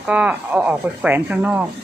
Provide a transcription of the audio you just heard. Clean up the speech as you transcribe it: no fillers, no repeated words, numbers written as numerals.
ก็เอาออกไปแขวนข้างนอก